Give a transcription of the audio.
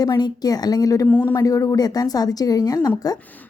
മണിക്ക് അല്ലെങ്കിൽ ഒരു 3 മണിയോടുകൂടി എത്താൻ സാധിച്ചു കഴിഞ്ഞാൽ നമുക്ക്